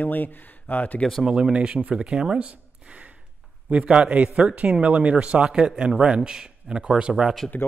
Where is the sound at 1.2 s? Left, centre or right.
Centre.